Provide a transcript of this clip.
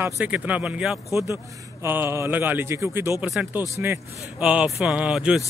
से कितना बन गया आप खुद लगा लीजिए, क्योंकि 2% तो उसने जो।